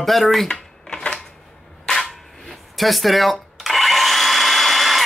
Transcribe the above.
Battery, test it out.